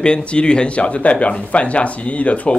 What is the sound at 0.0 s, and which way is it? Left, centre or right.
Speech, left.